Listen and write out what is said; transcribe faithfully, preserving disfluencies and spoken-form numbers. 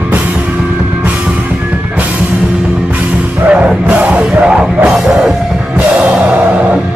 (no speech)